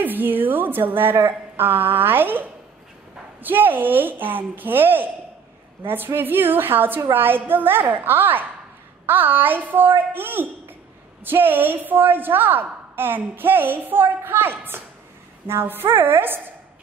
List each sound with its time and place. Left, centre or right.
0.0 s a woman's voice: right
3.4 s a woman's voice: right